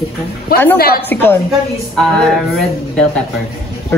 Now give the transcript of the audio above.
Anong capsicum? Red bell pepper.